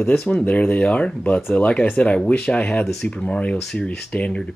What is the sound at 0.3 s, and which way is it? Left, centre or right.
Speech, left.